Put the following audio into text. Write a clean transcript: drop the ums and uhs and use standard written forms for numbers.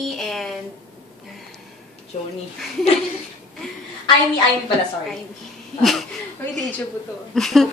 And Joni. Amy pala, sorry. Amy. Uy, deja vu to.